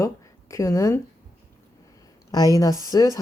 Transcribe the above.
Q는 마이너스.